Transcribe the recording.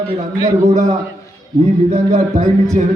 మీరు అందరు కూడా ఈ విధంగా టైం ఇచ్చి.